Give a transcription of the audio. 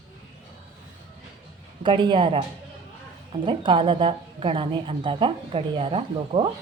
ಗಡಿಯಾರ ಅಂದರೆ ಕಾಲದ ಗಣನೆ ಅಂದಾಗ ಗಡಿಯಾರ ಲೋಗೋ.